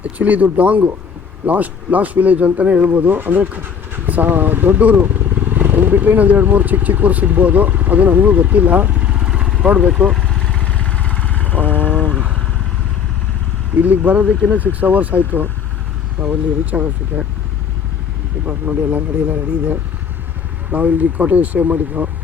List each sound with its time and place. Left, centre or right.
0.0 s speech: right
10.3 s vehicle: centre
12.1 s vehicle: centre
13.7 s speech: right
18.4 s speech: right